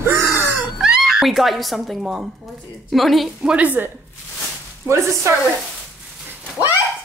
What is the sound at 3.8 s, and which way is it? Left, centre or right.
Speech, right.